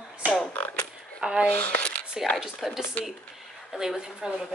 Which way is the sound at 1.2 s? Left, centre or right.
Centre.